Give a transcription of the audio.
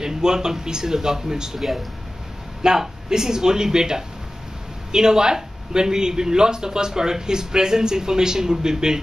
And work on pieces of documents together. Now, this is only beta. In a while, when we launch the first product, his presence information would be built.